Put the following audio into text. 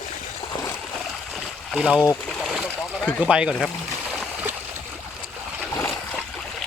นี่เรา ขึงเข้าไปก่อนครับ